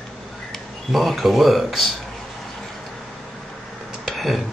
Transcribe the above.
Marker works. The pen.